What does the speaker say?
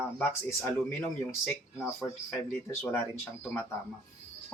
Box is aluminum, yung SEC na 45 liters, wala rin siyang tumatama.